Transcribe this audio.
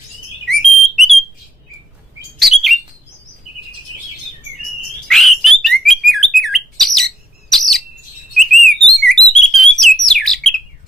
(no speech)